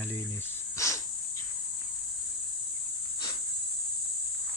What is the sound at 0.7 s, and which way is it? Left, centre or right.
Dog, centre.